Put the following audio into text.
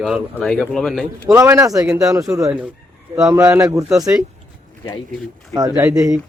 নায়িকা পোলাবেন নাই? পোলাবাইন আছে, কিন্তু এখনো শুরু হয়নি। তো আমরা এনে ঘুরতেছি। যাই দেখি। যাই দেখি।